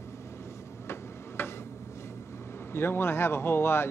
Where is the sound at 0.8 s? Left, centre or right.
Left.